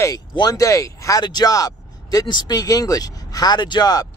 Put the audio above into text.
One day, had a job. Didn't speak English, had a job.